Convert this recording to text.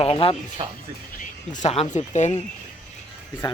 2ครับ อีก 30 เต็นท์อีก